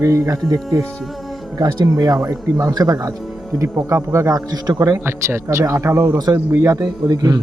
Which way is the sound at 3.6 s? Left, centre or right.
Right.